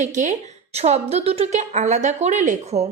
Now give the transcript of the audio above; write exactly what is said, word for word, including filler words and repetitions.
থেকে শব্দ দুটোকে আলাদা করে লেখো।